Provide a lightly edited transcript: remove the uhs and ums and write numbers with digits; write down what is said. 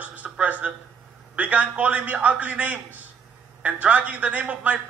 Mr. President, began calling me ugly names and dragging the name of my